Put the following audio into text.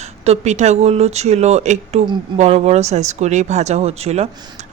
তো পিঠাগুলো ছিল একটু বড় বড় সাইজ করেই ভাজা হচ্ছিল।